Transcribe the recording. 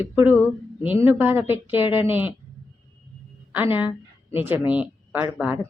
ఇప్పుడు నిన్ను బాధ పెట్టాడనే అనా? నిజమే, వాడు బాధ.